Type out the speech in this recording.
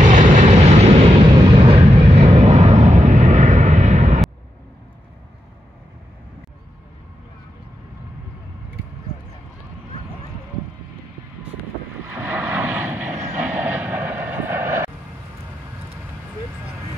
(no speech)